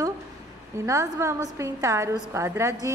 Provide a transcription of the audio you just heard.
E nós vamos pintar os quadradinhos.